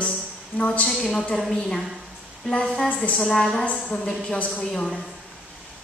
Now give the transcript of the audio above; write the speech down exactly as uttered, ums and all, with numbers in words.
Noche que no termina, plazas desoladas donde el kiosco llora.